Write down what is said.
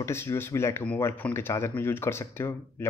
छोटे से USB light को मोबाइल फ़ोन के चार्जर में यूज कर सकते हो।